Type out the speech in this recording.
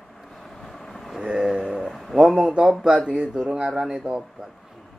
Ngomong tobat iki durung ngarani tobat.